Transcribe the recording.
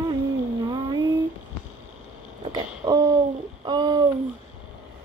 Okay. Oh.